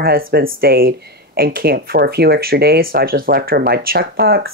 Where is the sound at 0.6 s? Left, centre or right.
Right.